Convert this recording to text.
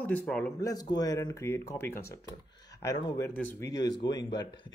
This problem, let's go ahead and create copy constructor. I don't know where this video is going, but